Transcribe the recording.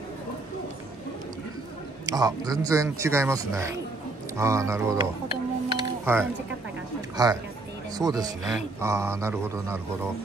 あ、全然違いますね。ああ、なるほど。子供の感じ方がちょっと違っているので、そうですね。ああ、なるほど、なるほど。